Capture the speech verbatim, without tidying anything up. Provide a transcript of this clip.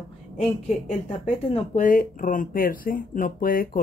En que el tapete no puede romperse, no puede cortarse.